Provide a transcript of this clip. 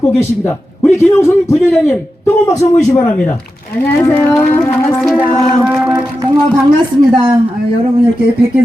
계십니다. 우리 김용순 부회장님 뜨거운 박수 보내주시기 바랍니다. 안녕하세요. 반갑습니다. 정말 반갑습니다. 여러분 이렇게 뵙게.